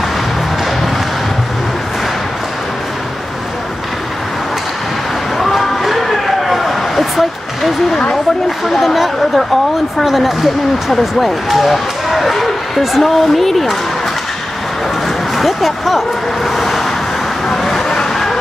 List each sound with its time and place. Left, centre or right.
5.4 s a sound: centre
8.6 s speech: centre
15.3 s speech: centre
16.4 s vehicle: centre